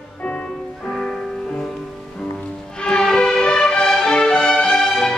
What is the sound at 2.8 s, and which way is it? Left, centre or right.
Music, centre.